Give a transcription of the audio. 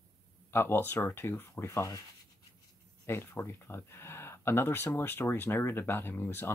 Well, Surah 2, 45. 8, 45. Another similar story is narrated about him. He was on